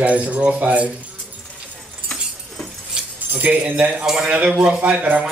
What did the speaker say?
Guys, a row of five. Okay, and then I want another row of five, but I want